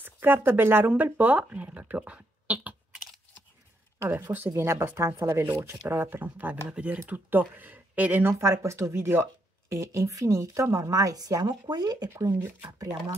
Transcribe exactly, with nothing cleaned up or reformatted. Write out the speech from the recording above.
Scartabellare un bel po', è proprio... Vabbè, forse viene abbastanza la veloce, però per non farvelo vedere tutto e non fare questo video infinito, ma ormai siamo qui e quindi apriamo.